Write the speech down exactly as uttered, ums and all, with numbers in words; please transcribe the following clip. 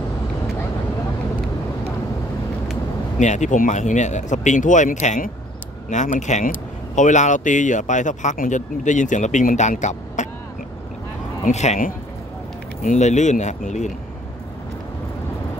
เนี่ยที่ผมหมายถึงเนี่ยสปริงถ้วยมันแข็ง นะมันแข็งพอเวลาเราตีเหยื่อไปสักพักมันจะได้ยินเสียงสปริงมันดันกลับ มันแข็ง มันเลยลื่นนะฮะมันลื่น